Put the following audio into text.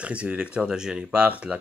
Et les lecteurs d'Algérie Part, la